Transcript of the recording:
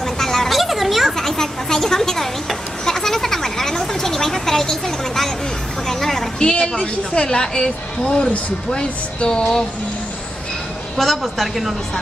Documental, la verdad. Ella se durmió. O sea, exacto, o sea, yo me dormí. Pero, o sea, no está tan bueno, la verdad me gusta mucho Amy Winehouse, pero el que hizo el documental, como que no lo logró. Y el de Gisela es, por supuesto. Puedo apostar que no lo sabe.